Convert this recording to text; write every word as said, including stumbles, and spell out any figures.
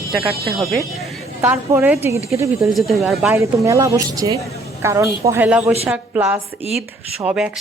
টিকিটটা কাটতে হবে, তারপরে টিকিট কেটে ভিতরে যেতে হবে। আর বাইরে তো মেলা বসছে, কারণ পহেলা বৈশাখ প্লাস ঈদ সব এক।